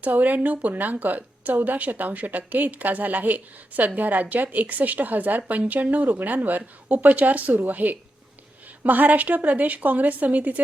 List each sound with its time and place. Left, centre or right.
0.0 s a woman's voice: right